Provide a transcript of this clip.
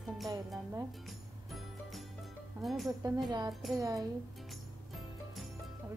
ഉണ്ടായിരുന്നു അന്ന്. അങ്ങനെ പെട്ടെന്ന് രാത്രിയായി.